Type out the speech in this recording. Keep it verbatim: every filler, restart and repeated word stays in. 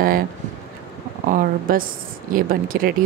है और बस ये बन के रेडी।